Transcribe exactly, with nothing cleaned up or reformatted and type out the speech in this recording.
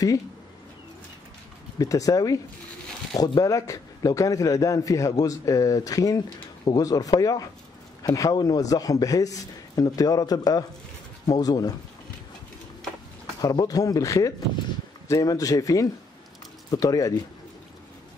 فيه بالتساوي. وخد بالك لو كانت العيدان فيها جزء تخين وجزء رفيع هنحاول نوزعهم بحيث ان الطيارة تبقى موزونة. هربطهم بالخيط زي ما أنتم شايفين بالطريقة دي.